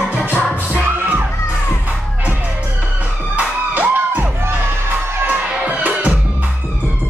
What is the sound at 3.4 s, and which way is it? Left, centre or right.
Music, right.